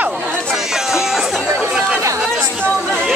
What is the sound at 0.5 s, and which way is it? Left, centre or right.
Music, centre.